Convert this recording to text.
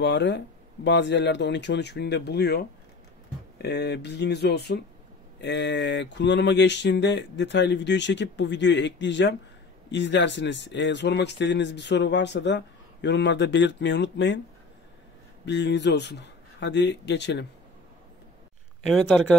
Civarı. Bazı yerlerde 12-13 bini de buluyor. Bilginiz olsun. Kullanıma geçtiğinde detaylı videoyu çekip bu videoyu ekleyeceğim. İzlersiniz. Sormak istediğiniz bir soru varsa da yorumlarda belirtmeyi unutmayın. Bilginiz olsun. Hadi geçelim. Evet arkadaşlar.